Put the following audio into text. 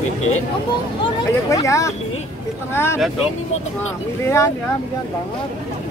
Kayak gue ya, di tengah. Nah, milian ya, milian banget.